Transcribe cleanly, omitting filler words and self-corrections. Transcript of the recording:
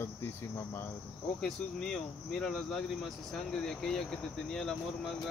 Santísima Madre. Oh Jesús mío, mira las lágrimas y sangre de aquella que te tenía el amor más grande.